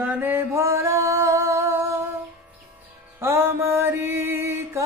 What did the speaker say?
গানে ভরা আমারই।